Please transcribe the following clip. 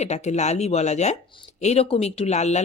এটাকে লালই বলা যায়। এইরকম একটু লাল লাল।